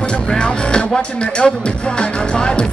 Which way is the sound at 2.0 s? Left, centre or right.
Left.